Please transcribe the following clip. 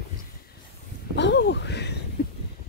Oh!